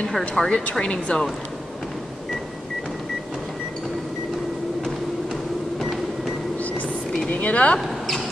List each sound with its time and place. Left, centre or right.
0.4 s speech: centre
5.8 s music: centre
7.2 s speech: left